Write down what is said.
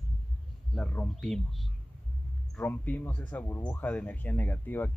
La rompimos. Rompimos esa burbuja de energía negativa.